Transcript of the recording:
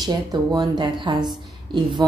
Shirt, the one that has Yvonne.